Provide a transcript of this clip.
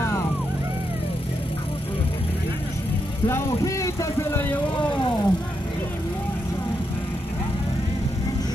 La hojita se la llevó.